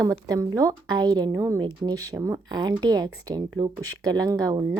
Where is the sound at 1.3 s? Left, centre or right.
Right.